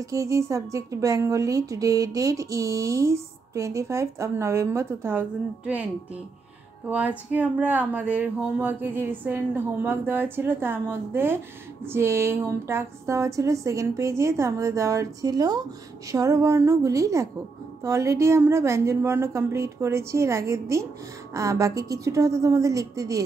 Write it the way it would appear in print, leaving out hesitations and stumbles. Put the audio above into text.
LKG subject Bengali. Today date is 25th of November 2020. তো আজকে আমরা আমাদের হোমওয়ার্কে যে রিসেন্ট হোমওয়ার্ক দেওয়া ছিল, তার মধ্যে যে হোম টাস্ক দেওয়া ছিল সেকেন্ড পেজে, তার মধ্যে দেওয়ার ছিল স্বরবর্ণগুলি লেখো। তো অলরেডি আমরা ব্যঞ্জনবর্ণ কমপ্লিট করেছি এর আগের দিন, বাকি কিছুটা হয়তো তোমাদের লিখতে দিয়ে।